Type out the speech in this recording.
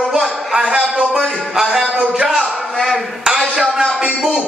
What. I have no money. I have no job. I shall not be moved.